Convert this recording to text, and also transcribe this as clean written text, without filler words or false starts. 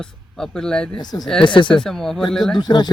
वापरलेला आहे ते. SSM वापरलेला आहे. दुसऱ्या.